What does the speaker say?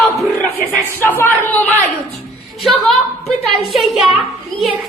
Про фізичну форму мають. Чого, питаюся я, їх.